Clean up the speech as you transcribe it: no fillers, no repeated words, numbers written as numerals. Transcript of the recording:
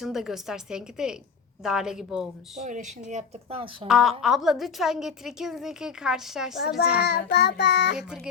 Şunu da göster. Seninki de dale gibi olmuş. Böyle şimdi yaptıktan sonra Aa, abla lütfen getir, ikinizinki karşılaştıracağım. Baba. Getir.